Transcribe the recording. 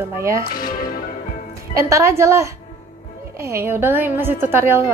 Lah ya. Entar aja lah. Ya udahlah, ini masih tutorial.